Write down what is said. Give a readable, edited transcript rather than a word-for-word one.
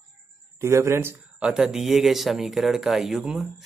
ठीक है फ्रेंड्स, अतः दिए गए समीकरण का युग्म।